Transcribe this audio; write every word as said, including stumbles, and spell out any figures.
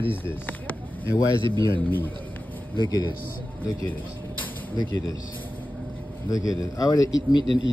Is this? And why is it beyond meat? Look at this. Look at this. Look at this. Look at this. I rather eat meat than eat.